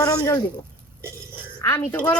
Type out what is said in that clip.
গরম জল দিব। আমি তো গরম।